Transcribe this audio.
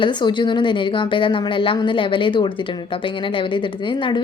അത് സൂചി നൂലും തന്നെയായിരിക്കും. അപ്പോൾ ഇതാ നമ്മളെല്ലാം ഒന്ന് ലെവൽ ചെയ്ത് കൊടുത്തിട്ടുണ്ട് കേട്ടോ. അപ്പോൾ ഇങ്ങനെ ലെവൽ ചെയ്തെടുത്തിട്ട് നടുവിൽ.